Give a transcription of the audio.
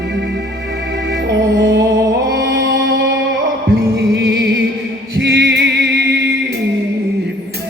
ขอพลีชีพ